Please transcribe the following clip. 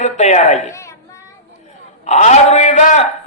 ತಯಾರಾಗಿ. ಆದ್ರೂ ಈಗ.